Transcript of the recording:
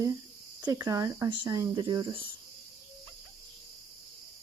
Tekrar aşağı indiriyoruz.